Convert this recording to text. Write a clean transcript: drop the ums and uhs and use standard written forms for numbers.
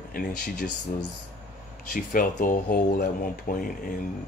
And then she fell through a hole at one point and